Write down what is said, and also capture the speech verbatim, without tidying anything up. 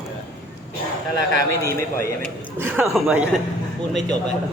ถ้าราคาไม่ดีไม่ปล่อยใช่ไหม ไม่ พูดไม่จบเลย